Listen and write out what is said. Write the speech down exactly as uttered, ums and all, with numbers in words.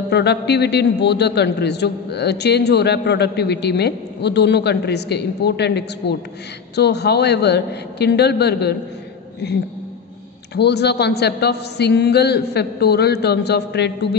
Productivity in both the countries, जो change हो रहा है प्रोडक्टिविटी में वो दोनों कंट्रीज़ के, import and export. So however, Kindleberger holds the concept of single factorial terms of trade to be.